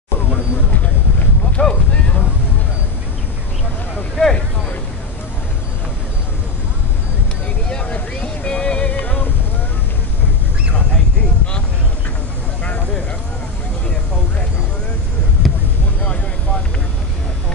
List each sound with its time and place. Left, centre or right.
1.6 s a sound: centre
4.2 s vehicle: left
7.8 s music: left
15.4 s basketball bounce: centre